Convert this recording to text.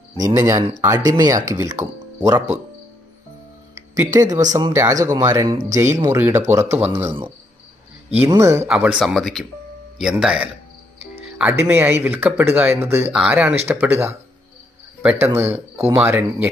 നിന്നെ ഞാൻ അടിമയാക്കി വിൽക്കും, ഉറപ്പ്. പിറ്റേ ദിവസം രാജകുമാരൻ ജയിൽ മുറിയുടെ പുറത്തു വന്നു നിന്നു. ഇന്ന് അവൾ സമ്മതിക്കും എന്തായാലും. അടിമയായി വിൽക്കപ്പെടുക എന്നത് ആരാണ് ഇഷ്ടപ്പെടുക? പെട്ടെന്ന് കുമാരൻ.